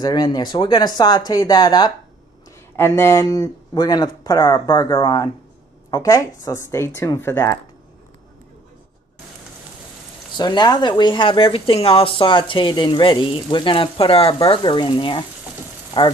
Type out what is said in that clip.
Are in there. So we're going to saute that up, and then we're going to put our burger on. Okay, so stay tuned for that. So now that we have everything all sauteed and ready, we're going to put our burger in there, our